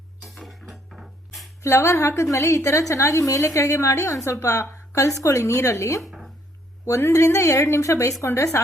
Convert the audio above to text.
Flower ಹಾಕಿದ್ಮೇಲೆ ಈ ಥರ ಚೆನ್ನಾಗಿ ಮೇಲೆ ಕೆಳಗೆ ಮಾಡಿ ಒಂದು ಸ್ವಲ್ಪ ಕಲಿಸ್ಕೊಳ್ಳಿ ನೀರಲ್ಲಿ. 1ರಿಂದ 2 ನಿಮಿಷ ಬೇಯಿಸ್ಕೊಂಡ್ರೆ.